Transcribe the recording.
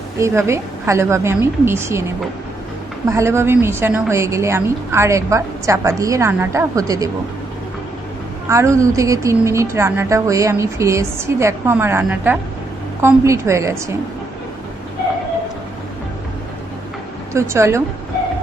এইভাবে ভালোভাবে আমি মিশিয়ে নেব। ভালোভাবে মেশানো হয়ে গেলে আমি আর একবার চাপা দিয়ে রান্নাটা হতে দেব। আরও 2 থেকে 3 মিনিট রান্নাটা হয়ে আমি ফিরে এসেছি। দেখো আমার রান্নাটা কমপ্লিট হয়ে গেছে। তো চলো।